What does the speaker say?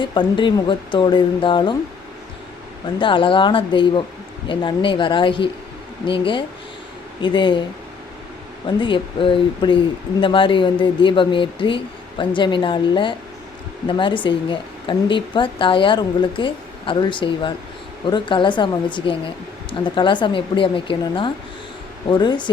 பன்றி முகத்தோடு இருந்தாலும் வந்து அழகான தெய்வம் என் அன்னை வராகி. நீங்கள் இது வந்து இப்படி இந்த மாதிரி வந்து தீபம் ஏற்றி பஞ்சமி நாளில் இந்த மாதிரி செய்யுங்க. கண்டிப்பாக தாயார் உங்களுக்கு அருள் செய்வாள். ஒரு கலசம் அமைச்சிக்கங்க. அந்த கலசம் எப்படி அமைக்கணும்னா, ஒரு